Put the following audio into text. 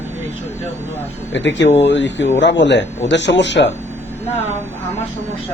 এই শরীরটা হলো আসল। এটা কি ওরা বলে ওদের সমস্যা? না, আমার সমস্যা।